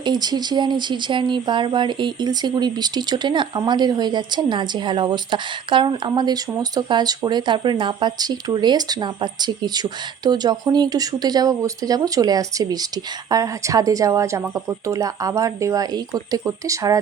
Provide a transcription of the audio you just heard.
এই ঝিরঝিরানি ঝিরঝিরানি বারবার এই ইলশেগুঁড়ি বৃষ্টির চোটে না আমাদের হয়ে যাচ্ছে নাজেহাল অবস্থা। কারণ আমাদের সমস্ত কাজ করে তারপরে না পাচ্ছি একটু রেস্ট, না পাচ্ছি কিছু। তো যখনই একটু শুতে যাব, বসতে যাব, চলে আসছে বৃষ্টি। আর ছাদে যাওয়া, জামাকাপড় তোলা, আবার দেওয়া, এই করতে করতে সারা।